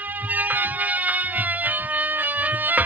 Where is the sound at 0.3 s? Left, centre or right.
Right.